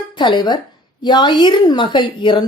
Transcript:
தலைவர் யாயிரின் மகள் இறந்த.